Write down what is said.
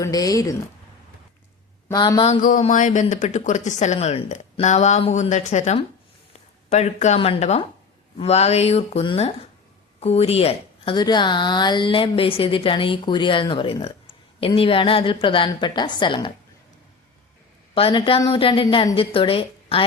കൊണ്ടേയിരുന്നു. മാമാങ്കവുമായി ബന്ധപ്പെട്ട് കുറച്ച് സ്ഥലങ്ങളുണ്ട്. നാവാമുകുന്ദ ക്ഷേത്രം, പഴുക്കാമണ്ഡപം, വാകയൂർ കുന്ന്, കൂരിയാൽ, അതൊരു ആലിനെ ബേസ് ചെയ്തിട്ടാണ് ഈ കൂരിയാൽ എന്ന് പറയുന്നത്, എന്നിവയാണ് അതിൽ പ്രധാനപ്പെട്ട സ്ഥലങ്ങൾ. 18-ാം നൂറ്റാണ്ടിന്റെ അന്ത്യത്തോടെ